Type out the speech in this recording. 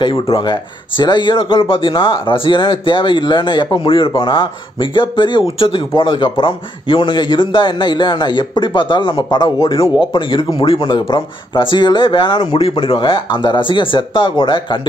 கைவிட்டுருவாங்க. சில ஹீரோக்கள் பார்த்தீங்கன்னா ரசிகனே தேவையில்லைன்னு எப்போ முடிவு எடுப்பாங்கன்னா, மிகப்பெரிய உச்சத்துக்கு போனதுக்கப்புறம் இவனுங்க இருந்தால் என்ன இல்லை என்ன எப்படி பார்த்தாலும் நம்ம படம் ஓடிடும், ஓப்பனிங் இருக்கும் முடிவு பண்ணதுக்கப்புறம் ரசிகர்களே வேணான்னு முடிவு பண்ணிடுவாங்க. அந்த ரசிகன் செத்தா கூட கண்டு.